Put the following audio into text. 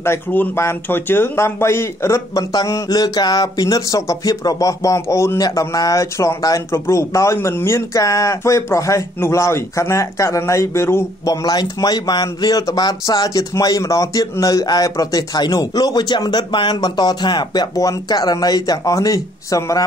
ដែលខ្លួនបានឈរជើងដើម្បីរឹតបន្តឹងលើការពិនិត្យសុខភាពរបស់បងប្អូនអ្នកដំណើរឆ្លងដែនគ្រប់រូបដោយមិនមានការធ្វេសប្រហែសនោះឡើយ ខណៈករណីវីរុសបំលែងថ្មីបានរាលត្បាតសារជាថ្មីម្ដងទៀតនៅឯប្រទេសថៃនោះ។ លោកវេជ្ជបណ្ឌិតបានបន្តថា ពាក់ព័ន្ធករណីទាំងអស់នេះសម្រាប់